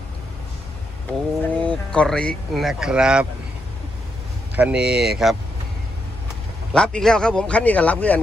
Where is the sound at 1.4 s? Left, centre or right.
Centre.